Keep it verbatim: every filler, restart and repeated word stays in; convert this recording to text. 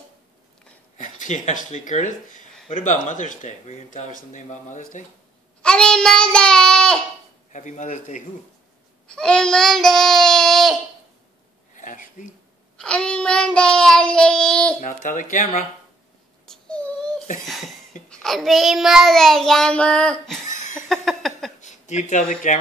Happy Ashley Curtis. What about Mother's Day? Were you gonna tell her something about Mother's Day? Happy Monday. Happy Mother's Day who? Happy Monday. Ashley? Happy Monday, Ashley. Now tell the camera. Happy Mother's Day, Camera. Do you tell the camera?